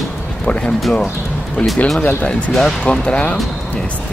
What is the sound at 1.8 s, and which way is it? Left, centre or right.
Speech, left.